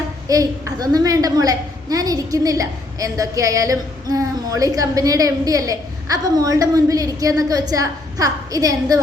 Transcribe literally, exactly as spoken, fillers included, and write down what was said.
ഏയ്, അതൊന്നും വേണ്ട മോളെ, ഞാൻ ഇരിക്കുന്നില്ല. എന്തൊക്കെയായാലും മോളി കമ്പനിയുടെ എം ഡി അല്ലേ, അപ്പം മോളുടെ മുൻപിൽ ഇരിക്കുക എന്നൊക്കെ വെച്ചാ ഹാ ഇതെന്ത്.